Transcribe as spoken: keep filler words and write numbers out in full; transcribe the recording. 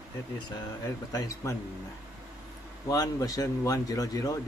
That is uh, advertisement. One version one zero zero.